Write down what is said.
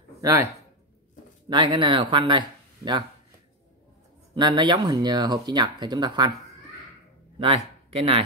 Rồi đây, cái này là khoanh đây, đó. Nên nó giống hình hộp chữ nhật thì chúng ta khoanh. Đây, cái này.